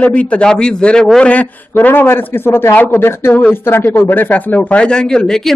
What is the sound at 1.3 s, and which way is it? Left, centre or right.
A man's voice, left.